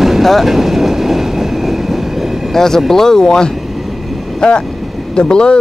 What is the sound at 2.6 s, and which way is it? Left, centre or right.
Speech, centre.